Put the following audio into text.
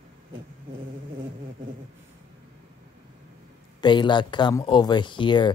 Bela, come over here.